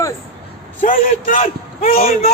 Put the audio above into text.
Şehitler ölmez.